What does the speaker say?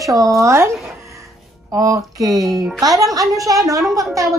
Okay. Parang ano siya, no? Anong bang tawag?